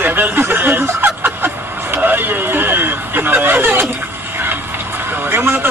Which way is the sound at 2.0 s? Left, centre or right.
Right.